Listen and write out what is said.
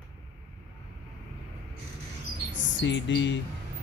CD.